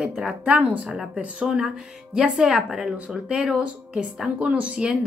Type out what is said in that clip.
Tratamos a la persona, ya sea para los solteros que están conociendo.